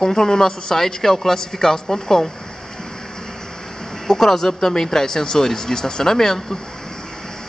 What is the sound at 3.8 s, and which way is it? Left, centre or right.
Speech, centre.